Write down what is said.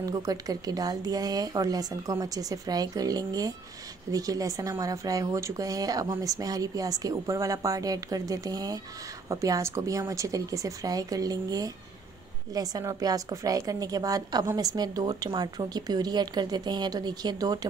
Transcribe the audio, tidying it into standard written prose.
को कट करके डाल दिया है और लहसुन को हम अच्छे से फ्राई कर लेंगे। तो देखिए लहसुन हमारा फ्राई हो चुका है। अब हम इसमें हरी प्याज के ऊपर वाला पार्ट ऐड कर देते हैं और प्याज को भी हम अच्छे तरीके से फ्राई कर लेंगे। लहसुन और प्याज को फ्राई करने के बाद अब हम इसमें 2 टमाटरों की प्यूरी ऐड कर देते हैं। तो देखिए 2